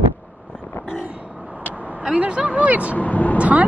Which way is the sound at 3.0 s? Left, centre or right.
Left.